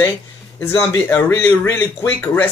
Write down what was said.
It's gonna be a really, really quick recipe.